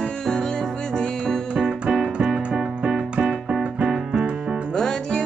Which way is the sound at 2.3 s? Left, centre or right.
Centre.